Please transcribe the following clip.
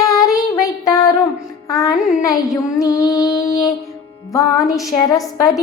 அறிவை தரும் அன்னையும் நீயே. வாணி சரஸ்வதி.